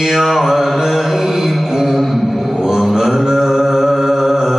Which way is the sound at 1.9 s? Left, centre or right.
Centre.